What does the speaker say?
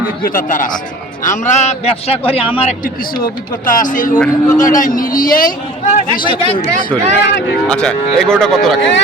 অভিজ্ঞতা তার আছে। আমরা ব্যবসা করি, আমার একটু কিছু অভিজ্ঞতা আছে, এই অভিজ্ঞতাটাই মিলিয়ে জিনিসটা তৈরি। তৈরি। আচ্ছা, এই গরুটা কত রাখছেন?